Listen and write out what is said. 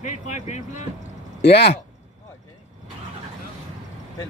Paid 5 grand for that? Yeah. No, I didn't. Paid.